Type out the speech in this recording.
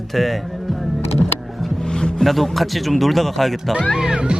같아. 나도 같이 좀 놀다가 가야겠다.